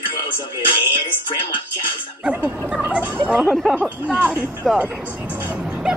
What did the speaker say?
Clothes over there, that's grandma couch. Oh no, he's stuck.